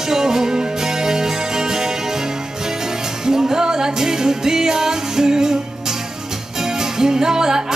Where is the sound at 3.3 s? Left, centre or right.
Right.